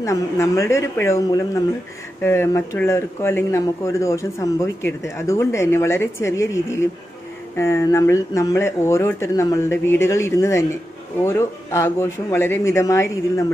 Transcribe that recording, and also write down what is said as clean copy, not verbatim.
നമ്മളുടെ ഒരു പിഴവ് മൂലം നമ്മൾ മറ്റുള്ളവർക്കോ അല്ലെങ്കിൽ നമുക്കോ ഒരു ദോഷം സംഭവിക്കരുത്. അതുകൊണ്ട് തന്നെ വളരെ ചെറിയ രീതിയിൽ നമ്മളെ ഓരോരുത്തരും നമ്മളുടെ വീടുകളിൽ ഇരുന്ന് തന്നെ ഓരോ ആഘോഷവും വളരെ മിതമായ രീതിയിൽ നമ്മൾ.